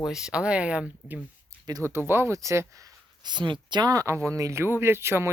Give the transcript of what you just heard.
Ось, але я їм підготував оце сміття, а вони люблять чомусь.